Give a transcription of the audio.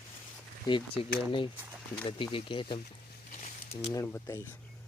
એક જગ્યાએ નહીં, બધી જગ્યાએ તમને રીંગણ બતાવીશ.